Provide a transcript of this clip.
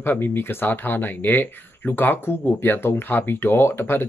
ဖက်မိမိကစားထားနိုင်တဲ့လူကာကူကိုပြန်သုံးထားပြီးတော့တစ်ဖက်